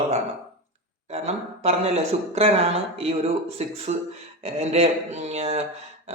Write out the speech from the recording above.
കാരണം പറഞ്ഞല്ലോ, ശുക്രനാണ് ഈ ഒരു 6 എന്റെ.